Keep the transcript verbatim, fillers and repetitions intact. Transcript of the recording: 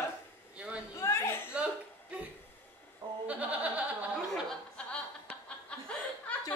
You're on YouTube. Look. Oh my god.